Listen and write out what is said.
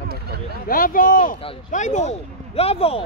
Brawo! Daj mu! Brawo!